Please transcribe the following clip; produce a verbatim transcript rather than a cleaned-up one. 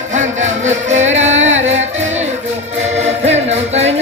Anda-me esperar aqui, eu não tenho.